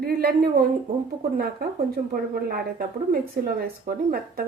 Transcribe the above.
నీళ్ళన్నీ వంపుకున్నాక కొంచెం పొడి పొడిలాడేటప్పుడు మిక్సీలో వేసుకొని మెత్తగా.